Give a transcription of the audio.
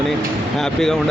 హ్యాపీగా ఉండాలి.